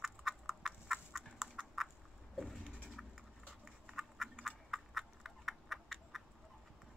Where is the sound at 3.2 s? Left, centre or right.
Centre.